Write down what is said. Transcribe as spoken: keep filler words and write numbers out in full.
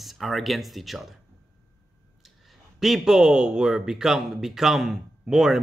Are against each other. People were become become more and